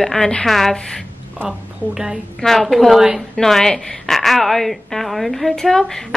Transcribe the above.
And have our pool day, our pool night at our own hotel.